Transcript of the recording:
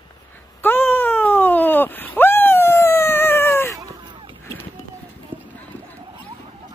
Go! 와!